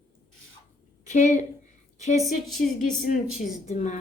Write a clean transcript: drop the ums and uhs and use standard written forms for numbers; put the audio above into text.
Kesir çizgisini çizdim.